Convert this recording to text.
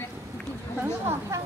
很好看。